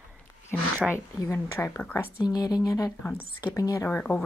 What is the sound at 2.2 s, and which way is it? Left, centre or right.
Speech, left.